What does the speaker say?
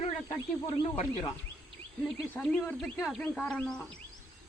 கட்டி பொறுமை உடஞ்சிரும். இன்றைக்கி சன்னி வர்றதுக்கு அதுவும் காரணம்.